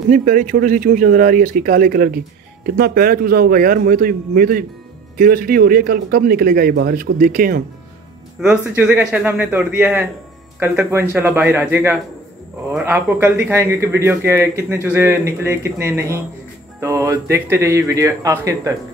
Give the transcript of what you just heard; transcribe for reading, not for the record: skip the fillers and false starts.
इतनी प्यारी छोटी सी चूंच नज़र आ रही है इसकी, काले कलर की। कितना प्यारा चूज़ा होगा यार। मुझे तो क्यूरियोसिटी हो रही है कल को कब निकलेगा ये बाहर, इसको देखें हम। दोस्तों चूज़े का शेल हमने तोड़ दिया है, कल तक वो इंशाल्लाह बाहर आ जाएगा और आपको कल दिखाएंगे कि वीडियो के कितने चूज़े निकले कितने नहीं। तो देखते रहिए वीडियो आखिर तक।